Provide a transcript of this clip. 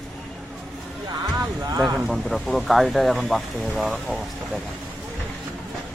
দেখেন বন্ধুরা, পুরো গাড়িটাই এখন বাস্ট হয়ে যাওয়ার অবস্থা দেখেন।